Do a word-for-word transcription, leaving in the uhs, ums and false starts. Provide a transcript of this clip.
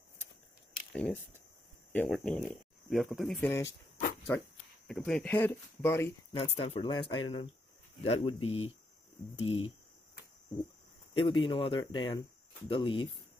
I missed. Yeah, work me. We have completely finished. Sorry, I completed head, body. Now it's time for the last item. That would be the. It would be no other than the leaf.